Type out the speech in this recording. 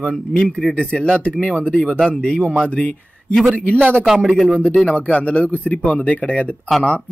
Meme creators எல்லாத்துக்குமே வந்துட்டு இவர் தான் தெய்வம் மாதிரி. இவர் இல்லாத காமெடிகள் வந்துட்டு நமக்கு அந்த அளவுக்கு சிரிப்பு வந்ததே கிடையாது. ஆனால்